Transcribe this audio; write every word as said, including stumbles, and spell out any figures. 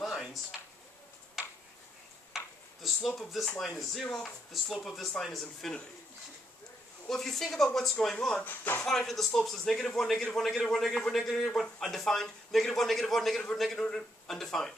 Lines. The slope of this line is zero, the slope of this line is infinity. Well, if you think about what's going on, the product of the slopes is negative one, negative one, negative one, negative one, negative one, undefined, negative one, negative one, negative one, negative one, undefined.